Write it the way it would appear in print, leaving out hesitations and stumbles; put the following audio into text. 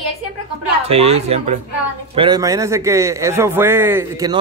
Y él siempre compraba. Sí, siempre. Pero imagínense que eso fue que no.